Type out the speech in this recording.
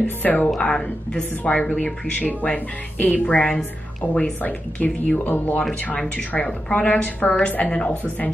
So this is why I really appreciate when a brands always like give you a lot of time to try out the product first and then also send